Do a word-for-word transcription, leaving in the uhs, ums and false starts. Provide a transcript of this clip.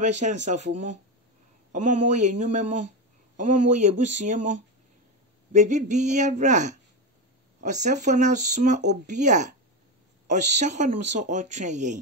Bɛhyɛ nsafo mu, wɔn a wɔwɔ yɛn nnwuma mu, wɔn a wɔwɔ yɛn abusua mu, baabi biara a ɔsɛefoɔ no asoma obi a ɔhyɛ hɔnom sɛ ɔretwɛn yɛn.